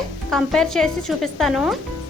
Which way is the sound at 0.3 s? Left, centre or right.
Centre.